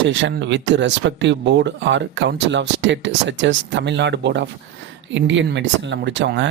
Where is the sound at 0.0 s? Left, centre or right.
Right.